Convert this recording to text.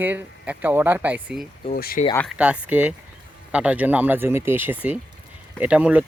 এর একটা অর্ডার পাইছি, তো সেই আখটা আজকে কাটার জন্য আমরা জমিতে এসেছি। এটা মূলত।